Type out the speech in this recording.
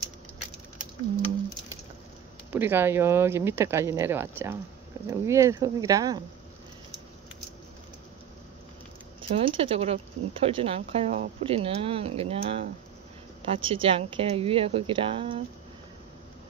뿌리가 여기 밑에까지 내려왔죠. 그래서 위에 흙이랑 전체적으로 털진 않고요. 뿌리는 그냥 다치지 않게 위에 흙이랑.